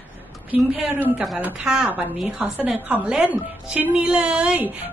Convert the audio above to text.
พิงเพรูมกลับมาแล้วค่ะ วันนี้ขอเสนอของเล่นชิ้นนี้เลย